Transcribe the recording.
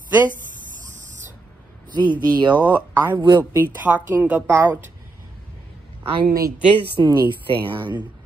This video, I will be talking about I'm a Disney fan.